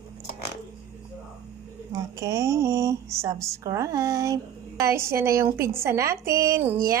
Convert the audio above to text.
Okay, subscribe. Guys, yan na yung pizza natin.